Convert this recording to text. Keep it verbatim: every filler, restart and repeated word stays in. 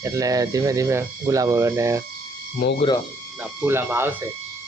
એટલે ધીમે ધીમે ગુલાબ અને મોગરોના ફૂલ આમાં આવશે.